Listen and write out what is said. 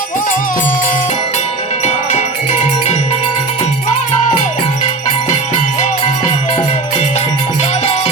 (no speech)